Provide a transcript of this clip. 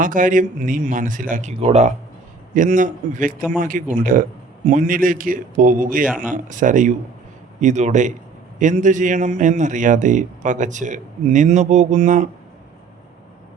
ആ കാര്യം നീ മനസ്സിലാക്കിക്കോടാ എന്ന് വ്യക്തമാക്കിക്കൊണ്ട് മുന്നിലേക്ക് പോവുകയാണ് സരയു. ഇതോടെ എന്തു ചെയ്യണം എന്നറിയാതെ പകച്ച് നിന്നു പോകുന്ന.